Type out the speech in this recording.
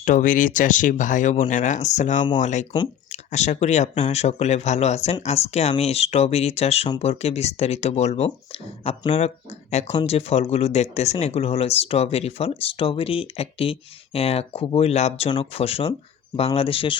Strawberry চাষি ভাই ও বোনেরা, আসসালামু আলাইকুম। আশা করি আপনারা সকলে ভালো আছেন। আজকে আমি স্ট্রবেরি চাষ সম্পর্কে বিস্তারিত বলবো। আপনারা এখন যে ফলগুলো দেখতেছেন এগুলো হলো স্ট্রবেরি ফল। স্ট্রবেরি একটি খুবই লাভজনক ফসল। বাংলাদেশের।